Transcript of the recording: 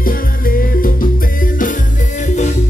ละเลตุมเปละละเลตุม